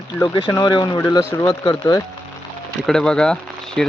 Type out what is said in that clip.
लोकेशनवर येऊन व्हिडिओला सुरुवात करतोय. इकडे बघा.